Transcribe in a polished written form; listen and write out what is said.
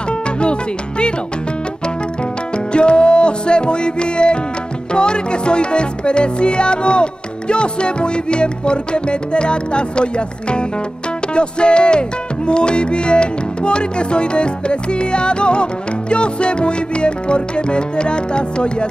Lucy, dilo. Yo sé muy bien porque soy despreciado. Yo sé muy bien por qué me tratas hoy así. Yo sé muy bien por qué soy despreciado. Yo sé muy bien por qué me tratas hoy así.